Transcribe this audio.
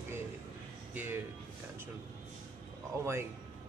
গান শুনবো। Oh my.